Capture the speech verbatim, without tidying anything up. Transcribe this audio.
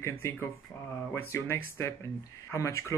Can think of uh, what's your next step and how much closer.